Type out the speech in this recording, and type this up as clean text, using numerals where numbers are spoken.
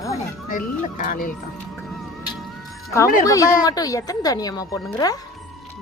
இல்லை, காலையில் தான். கம்பு இது மட்டும் எத்தனை தனியம்மா போடணுங்கிற?